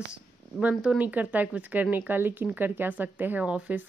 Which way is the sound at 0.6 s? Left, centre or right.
Centre.